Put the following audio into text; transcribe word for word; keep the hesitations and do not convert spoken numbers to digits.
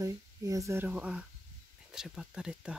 Jezero a i třeba tady ta.